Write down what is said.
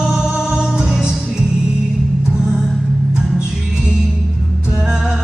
Always be the one I dream about.